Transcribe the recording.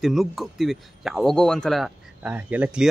ನುಗ್ಗೋಗ್ತೀವಿ. ಯಾವಾಗೋ ಒಂದ್ಸಲ ಎಲ್ಲ ಕ್ಲಿಯರ್.